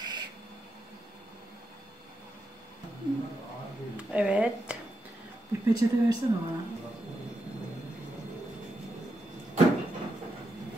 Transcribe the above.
Evet. Bir peçete versene bana.